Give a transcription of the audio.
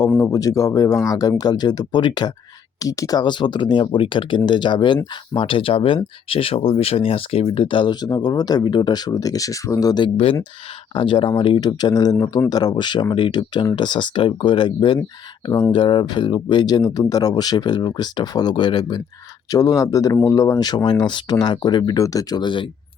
উপযোগী হবে এবং আগামীকাল যেহেতু পরীক্ষা, কি কি কাগজপত্র নিয়ে পরীক্ষার কেন্দ্রে যাবেন, মাঠে যাবেন, সে সকল বিষয় নিয়ে আজকে এই ভিডিওতে আলোচনা করব। তাই ভিডিওটা শুরু থেকে শেষ পর্যন্ত দেখবেন। আর যারা আমার ইউটিউব চ্যানেলে নতুন, তারা অবশ্যই আমার ইউটিউব চ্যানেলটা সাবস্ক্রাইব করে রাখবেন এবং যারা ফেসবুক পেজে নতুন, তারা অবশ্যই ফেসবুক পেজটা ফলো করে রাখবেন। চলুন, আপনাদের মূল্যবান সময় নষ্ট না করে ভিডিওতে চলে যাই।